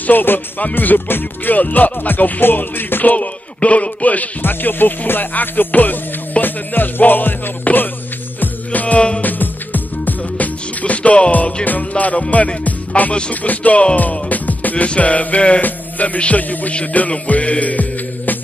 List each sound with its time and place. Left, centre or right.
0.0 s music: left
4.4 s music: left
9.2 s music: left